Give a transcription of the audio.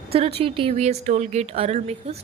Trichy TVS tollgate அருள்மிகு.